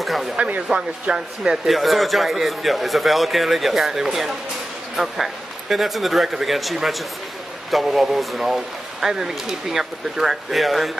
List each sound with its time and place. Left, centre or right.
0.0 s a sound: centre
0.4 s speech: right
1.7 s speech: centre